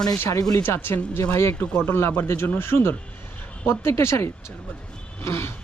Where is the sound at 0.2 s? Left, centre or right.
Left.